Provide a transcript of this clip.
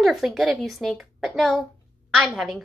Wonderfully good of you, Snake, but no, I'm having